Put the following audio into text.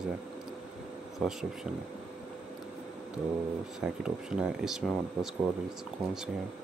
है, first option है। तो सेकंड ऑप्शन है, इसमें हमारे पास कौन से हैं?